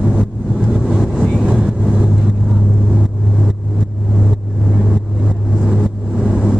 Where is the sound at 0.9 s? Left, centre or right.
Centre.